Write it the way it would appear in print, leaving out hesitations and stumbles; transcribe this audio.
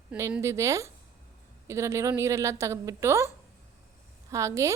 ನೆಂದಿದೆ. ಇದರಲ್ಲಿರೋ ನೀರೆಲ್ಲ ತೆಗೆದ್ಬಿಟ್ಟು ಹಾಗೆ.